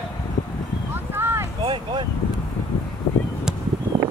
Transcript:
Go ahead, go ahead.